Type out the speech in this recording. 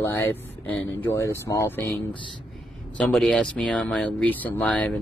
Life and enjoy the small things. Somebody asked me on my recent live, and